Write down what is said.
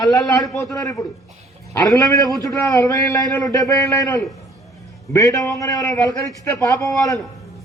అల్లల్లాడిపోతున్నారు. ఇప్పుడు అరుగుల మీద కూర్చుంటున్నారు 60 ఏళ్ళు అయిన వాళ్ళు, 70 ఏళ్ళు అయిన వాళ్ళు. బయట వంగనే ఎవరైనా వలకరిస్తే పాపం వాళ్ళను.